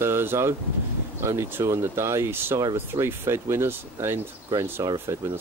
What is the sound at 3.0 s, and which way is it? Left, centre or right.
Speech, right.